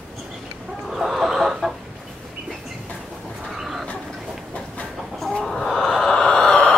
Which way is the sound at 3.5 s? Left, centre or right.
Centre.